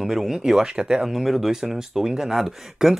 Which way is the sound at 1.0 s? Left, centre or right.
Centre.